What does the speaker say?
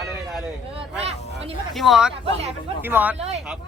เลยทาเลย เออถ้าวันนี้มัน พี่มอส พี่มอส เลย ครับ